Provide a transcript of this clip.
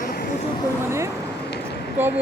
প্রচুর পরিমাণে কবর।